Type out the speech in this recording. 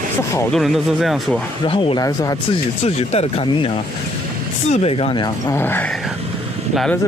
是好多人都是这样说。然后我来的时候还自己带的干粮，自备干粮。哎呀，来了这。